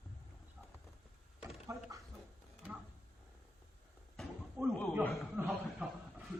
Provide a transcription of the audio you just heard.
자, 파이크. 하나. 어휴, 야, 하나, 둘.